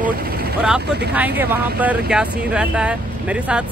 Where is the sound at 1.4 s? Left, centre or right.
Centre.